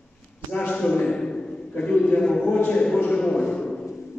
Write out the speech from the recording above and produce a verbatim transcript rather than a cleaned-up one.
Zašto ne? Kad ljudi neko hoće, Bože moj.